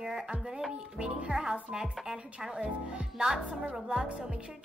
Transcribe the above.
I'm gonna be raiding her house next, and her channel is Not Summer Roblox, so make sure to